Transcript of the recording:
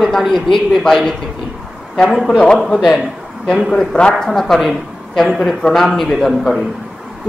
দাঁড়িয়ে দেখবে বাইরে থেকে, কেমন করে অর্ঘ্য দেন, কেমন করে প্রার্থনা করেন, কেমন করে প্রণাম নিবেদন করেন।